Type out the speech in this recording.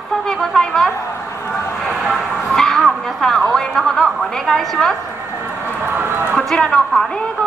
でございます。さあ皆さん、応援のほどお願いします。こちらのパレード。